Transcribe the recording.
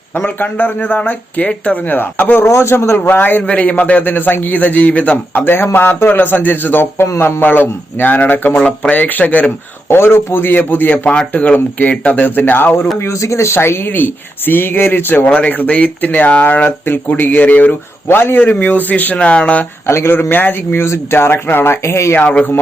നമ്മൾ കണ്ടറിഞ്ഞതാണ്, കേട്ടറിഞ്ഞതാണ്. അപ്പോൾ റോജ മുതൽ റായൻ വരെയും അദ്ദേഹത്തിന്റെ സംഗീത ജീവിതം അദ്ദേഹം മാത്രമല്ല സഞ്ചരിച്ചത്, ഒപ്പം നമ്മളും ഞാനടക്കമുള്ള പ്രേക്ഷകരും ഓരോ പുതിയ പുതിയ പാട്ടുകളും കേട്ട് അദ്ദേഹത്തിന്റെ ആ ഒരു മ്യൂസിക്കിന്റെ ശൈലി സ്വീകരിച്ച് വളരെ ഹൃദയത്തിന്റെ ആഴത്തിൽ കുടികേറിയ ഒരു വലിയൊരു മ്യൂസീഷ്യനാണ്, അല്ലെങ്കിൽ ഒരു മാജിക് മ്യൂസിക് ഡയറക്ടറാണ് AR Rahman.